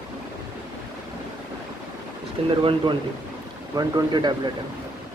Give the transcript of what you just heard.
इसके अंदर 120 टैबलेट है।